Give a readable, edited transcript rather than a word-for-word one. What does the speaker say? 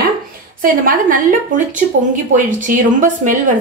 So இந்த மாதிரி நல்லா புளிச்சு பொங்கி போயிடுச்சு, ரொம்ப ஸ்மெல் வருது.